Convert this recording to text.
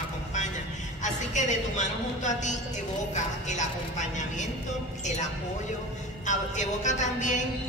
Acompaña. Así que De tu mano junto a ti evoca el acompañamiento, el apoyo, evoca también.